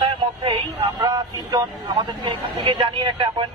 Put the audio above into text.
মধ্যেই আমরা তিনজন আমাদেরকে এখান থেকে জানিয়ে একটা অ্যাপয়েন্টমেন্ট।